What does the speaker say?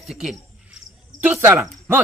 Sikil. Tout ça là.